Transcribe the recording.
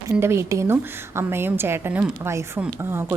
എന്റെ വീട്ടിൽ നിന്നും അമ്മയും ചേട്ടനും വൈഫും.